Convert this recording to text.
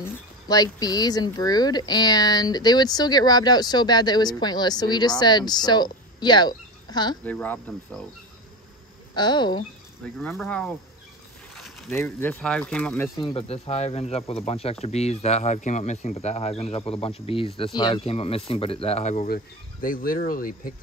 like bees and brood, and they would still get robbed out so bad that it was pointless. So we just said, so yeah, huh? They robbed themselves. Oh. Like, remember how this hive came up missing, but this hive ended up with a bunch of extra bees. That hive came up missing, but that hive ended up with a bunch of bees. This hive came up missing, but that hive over there. They literally picked